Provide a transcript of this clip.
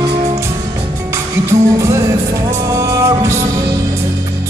You don't play for respect.